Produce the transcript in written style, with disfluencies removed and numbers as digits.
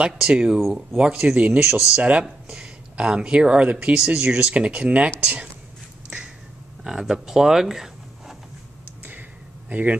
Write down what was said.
I'd like to walk through the initial setup. Here are the pieces. You're just going to connect the plug. You're going